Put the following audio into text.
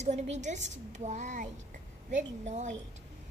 It's going to be this bike with Lloyd.